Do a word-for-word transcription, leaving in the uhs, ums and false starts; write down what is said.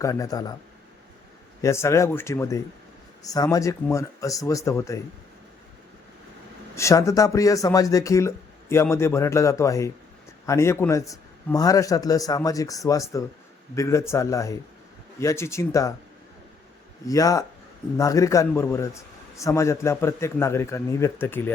काढण्यात आला. या सगळ्या गोष्टीमध्ये सामाजिक मन अस्वस्थ होत आहे. शांतताप्रिय समाज देखील यामध्ये भरडला जातो आहे आणि एकूणच महाराष्ट्रातलं सामाजिक स्वास्थ्य बिघडत चाललं आहे. याची चिंता या नागरिकांबरोबरच समाजातल्या प्रत्येक नागरिकांनी व्यक्त केली.